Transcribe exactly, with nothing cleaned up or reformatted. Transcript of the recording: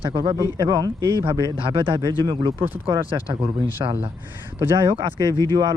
করবো এবং এবং এইভাবে ধাপে ধাপে জমিগুলো প্রস্তুত করার চেষ্টা করবো ইনশাআল্লাহ। তো যাই হোক, আজকে ভিডিও আর।